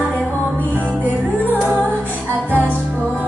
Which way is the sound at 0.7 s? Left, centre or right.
Right.